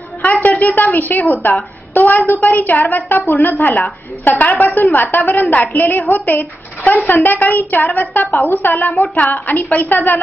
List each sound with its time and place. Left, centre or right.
0.2 s a woman's voice: left
8.3 s a woman's voice: left
8.6 s a woman's voice: left